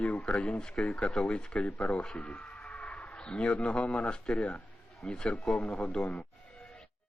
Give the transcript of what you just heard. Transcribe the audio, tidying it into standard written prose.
Української католицької парохії, ні одного монастиря, ні церковного дому.